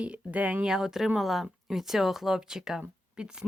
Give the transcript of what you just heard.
День я отримала від цього хлопчика.